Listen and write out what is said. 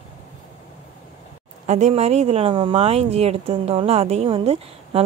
அதே மாதிரி இதில் நம்ம மா இஞ்சி எடுத்திருந்தோம்ல, அதையும் வந்து நல்லா.